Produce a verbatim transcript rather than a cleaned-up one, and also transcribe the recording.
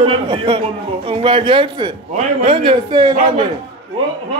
Ngwa, gee ntị. Onye esela.